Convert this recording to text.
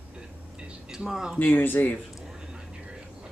Tomorrow. New Year's Eve.